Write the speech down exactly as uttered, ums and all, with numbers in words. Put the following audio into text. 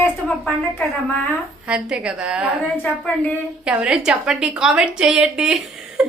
చేస్తే మాకు పండగ కదమ్మా. అంతే కదా. ఎవరైనా చెప్పండి. ఎవరైనా చెప్పండి, కామెంట్ చేయండి.